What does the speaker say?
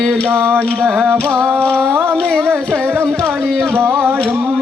ലാണ്ടവാ നീലേശ്വരം തളിയിൽ വാഴും.